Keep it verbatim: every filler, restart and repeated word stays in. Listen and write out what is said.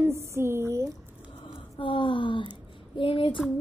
See, ah, and it's.